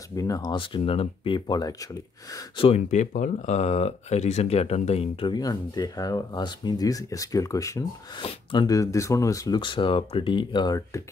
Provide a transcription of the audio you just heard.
Been asked in the PayPal actually. So in PayPal, I recently attended the interview and they have asked me this SQL question, and this one was looks pretty tricky.